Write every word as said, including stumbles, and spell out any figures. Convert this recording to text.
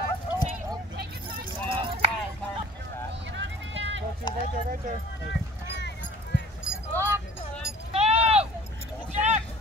Right there, right there.